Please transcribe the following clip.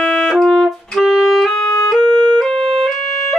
(no speech)